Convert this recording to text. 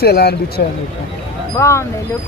ఎలా అనిపించాయి మీకు? బాగుంది. లుక్.